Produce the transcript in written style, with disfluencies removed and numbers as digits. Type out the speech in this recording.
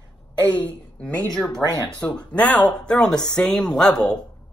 A major brand. So now they're on the same level.